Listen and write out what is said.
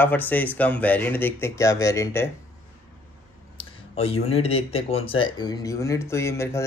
फटाफट से इसका हम वेरिएंट देखते हैं क्या वेरिएंट है, और यूनिट देखते हैं कौन सा यूनिट। तो ये मेरे ख्याल